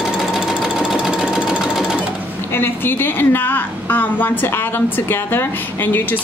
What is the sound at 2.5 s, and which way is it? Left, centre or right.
A woman's voice, left.